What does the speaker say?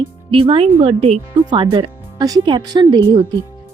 "Divine birthday to father" अशी caption दिली होती.